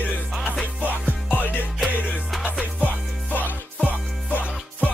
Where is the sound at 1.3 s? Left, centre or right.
Left.